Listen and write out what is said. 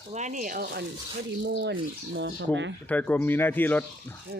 ว่านี่เอาอ่อนพอดีมูลหมอเขา ครู มา ไทยกรมมีหน้าที่รถ